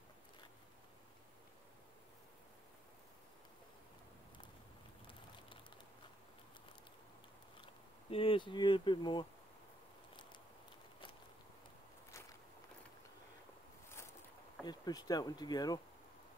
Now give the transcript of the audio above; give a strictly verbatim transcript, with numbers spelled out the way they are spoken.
Yes, a little bit more. Let's push that one together.